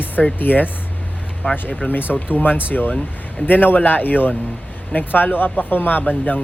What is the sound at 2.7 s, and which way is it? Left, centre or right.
Speech, left.